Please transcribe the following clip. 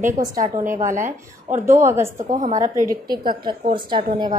को स्टार्ट होने वाला है और 2 अगस्त को हमारा प्रिडिक्टिव का कोर्स स्टार्ट होने वाला।